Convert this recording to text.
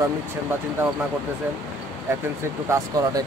নিচ্ছেন বা চিন্তা ভাবনা করতেছেন, অ্যাথেন্সে একটু কাজ করাটা।